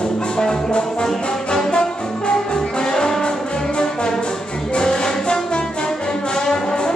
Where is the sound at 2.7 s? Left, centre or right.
Left.